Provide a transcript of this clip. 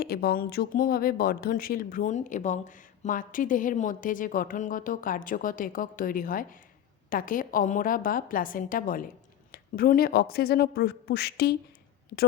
এবং যুগ্মভাবে বর্ধনশীল ভ্রূণ এবং মাতৃদেহের মধ্যে যে গঠনগত কার্যগত একক তৈরি হয় তাকে অমরা বা প্লাসেন্টা বলে। ভ্রূণে অক্সিজেন ও পুষ্টি।